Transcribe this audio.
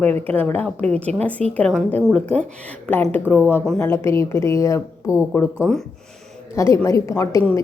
போய் வைக்கிறத விட அப்படி வச்சிங்கன்னா சீக்கிரம் வந்து உங்களுக்கு பிளான்ட்டு க்ரோ ஆகும், நல்லா பெரிய பெரிய பூ கொடுக்கும். அதே மாதிரி பாட்டிங்.